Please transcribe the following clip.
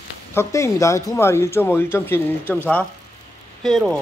덕대입니다. 두 마리 1.5, 1.7, 1.4 회로.